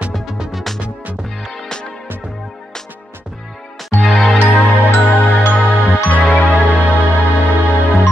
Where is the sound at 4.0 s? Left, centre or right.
Centre.